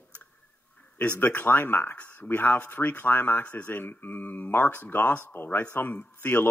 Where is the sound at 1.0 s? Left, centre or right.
Left.